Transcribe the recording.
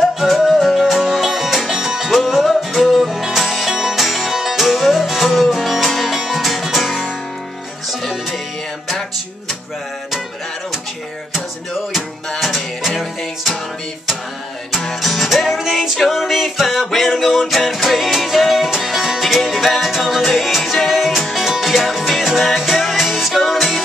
Oh, oh, oh, oh. 7 a.m. back to the grind, oh, but I don't care, 'cause I know you're mine and everything's gonna be fine, yeah. Everything's gonna be fine when I'm going kinda crazy. You get me back on my lazy. You got me feeling like everything's gonna be